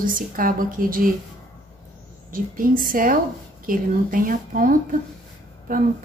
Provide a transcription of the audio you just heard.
Esse cabo aqui de pincel, que ele não tem a ponta, pra não